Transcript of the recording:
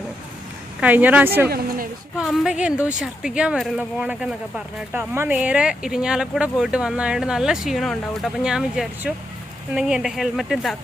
കഴിഞ്ഞ പ്രാവശ്യം അപ്പോൾ അമ്മയ്ക്ക് എന്തോ ഛർദ്ദിക്കാൻ വരുന്ന പോണൊക്കെ എന്നൊക്കെ പറഞ്ഞു കേട്ടോ. അമ്മ നേരെ ഇരിഞ്ഞാലക്കുട പോയിട്ട് വന്നായതുകൊണ്ട് നല്ല ക്ഷീണം ഉണ്ടാവും കേട്ടോ. അപ്പം ഞാൻ വിചാരിച്ചു എന്നെങ്കിൽ എന്റെ ഹെൽമെറ്റും.